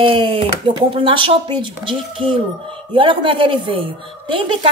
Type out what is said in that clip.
Eu compro na Shopee de quilo. E olha como é que ele veio. Tem